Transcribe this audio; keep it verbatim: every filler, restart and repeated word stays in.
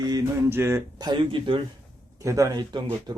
여기는 이제 다육이들 계단에 있던 것들.